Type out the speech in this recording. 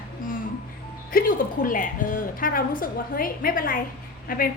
ขึ้นอยู่กับคุณแหละ เออ ถ้าเรารู้สึกว่าเฮ้ยไม่เป็นไรมันเป็น